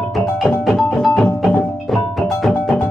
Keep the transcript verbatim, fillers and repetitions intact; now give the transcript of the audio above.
(no speech)